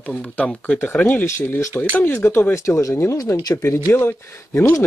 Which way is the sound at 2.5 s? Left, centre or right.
Left.